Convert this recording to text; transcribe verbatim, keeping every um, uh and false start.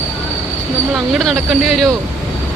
നമ്മൾ അങ്ങോട്ട് നടക്കേണ്ടി വരുമോ?